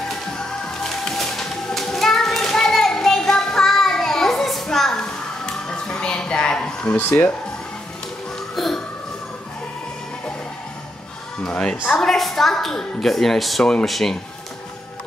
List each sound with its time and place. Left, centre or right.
0.8 s music: centre
7.0 s speech: left
8.5 s a sound: centre
11.4 s a woman's voice: centre